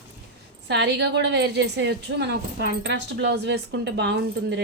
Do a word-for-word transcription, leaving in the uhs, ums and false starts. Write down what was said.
శారీగా కూడా వేర్ చేసేయచ్చు. మనం కాంట్రాస్ట్ బ్లౌజ్ వేసుకుంటే బాగుంటుంది.